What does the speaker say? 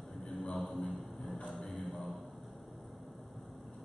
Again, welcoming and being involved.